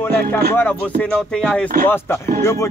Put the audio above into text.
Moleque, agora você não tem a resposta. Eu vou